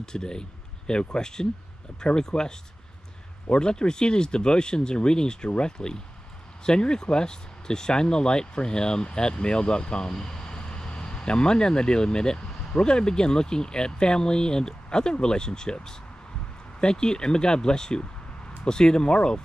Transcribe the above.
Today. If you have a question, a prayer request, or would like to receive these devotions and readings directly, send your request to shinethelightforhim@mail.com. Now, Monday on the Daily Minute, we're going to begin looking at family and other relationships. Thank you, and may God bless you. We'll see you tomorrow